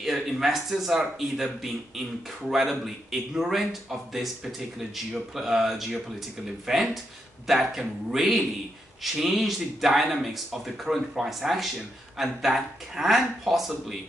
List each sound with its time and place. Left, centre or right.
0.0 s a man's voice: centre